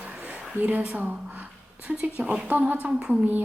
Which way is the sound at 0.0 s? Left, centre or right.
Right.